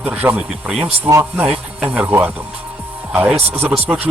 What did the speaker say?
Державне підприємство НАЕК «Енергоатом». АЕС забезпечує.